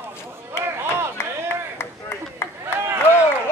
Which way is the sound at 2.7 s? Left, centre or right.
Right.